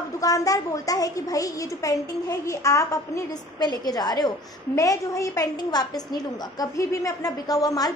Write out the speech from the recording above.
दुकानदार बोलता है कि भाई ये जो पेंटिंग है ये आप अपनी रिस्क पे लेके जा रहे हो, मैं जो है ये पेंटिंग वापस नहीं लूँगा, कभी भी मैं अपना बिका हुआ माल।